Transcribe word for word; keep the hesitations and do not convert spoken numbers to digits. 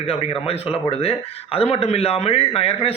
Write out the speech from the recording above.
அப்படிங்கிற மாதிரி சொல்லப்படுது. அது மட்டும் இல்லாமல் நான் ஏற்கனவே.